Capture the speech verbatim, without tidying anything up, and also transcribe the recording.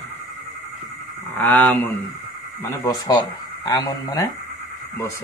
আমুন মানে বছৰ, আমুন মানে বছৰ।